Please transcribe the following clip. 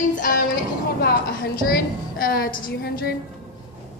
And it can hold about 100 to 200.